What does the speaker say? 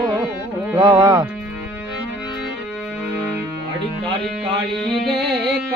વાહ વાહ. વાડી તારી કાળી રે.